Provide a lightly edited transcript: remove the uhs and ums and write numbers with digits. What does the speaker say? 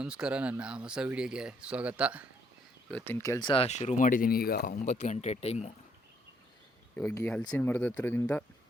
ನಮಸ್ಕಾರ, ನನ್ನ ಹೊಸ ವಿಡಿಯೋಗೆ ಸ್ವಾಗತ. ಇವತ್ತಿನ ಕೆಲಸ ಶುರು ಮಾಡಿದ್ದೀನಿ. ಈಗ 9 ಗಂಟೆ ಟೈಮು. ಇವಾಗ ಈ ಹಲಸಿನ ಮರದ ಹತ್ರದಿಂದ.